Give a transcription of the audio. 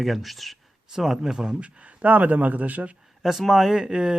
Gelmiştir. Sıfat mef'ul almış. Devam edelim arkadaşlar. Esma-i